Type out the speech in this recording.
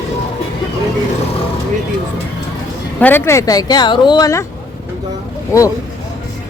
फर्क रहता है क्या? और वो वाला वो?